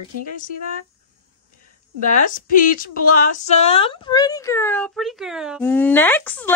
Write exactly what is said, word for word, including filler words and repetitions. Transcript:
Can you guys see that? That's Peach Blossom. Pretty girl, pretty girl. Next.